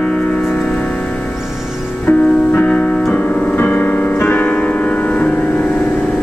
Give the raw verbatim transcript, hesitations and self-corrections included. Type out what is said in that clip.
(no speech)